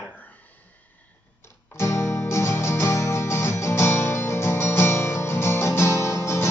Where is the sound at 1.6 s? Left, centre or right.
Left.